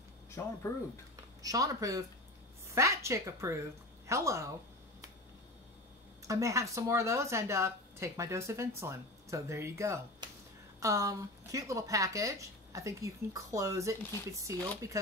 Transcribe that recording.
Sean approved. Sean approved. Fat Chick approved. Hello. I may have some more of those and take my dose of insulin. So there you go. Cute little package. I think you can close it and keep it sealed because